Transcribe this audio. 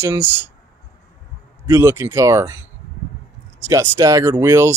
Good looking car. It's got staggered wheels.